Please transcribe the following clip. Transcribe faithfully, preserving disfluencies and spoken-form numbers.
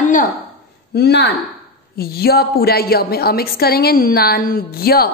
न, नान, य पूरा य में अ मिक्स करेंगे, नान य।